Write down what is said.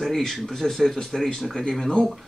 Старейшин, председатель Совета старейшин Академии наук.